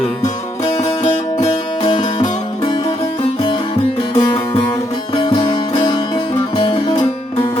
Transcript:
(no speech)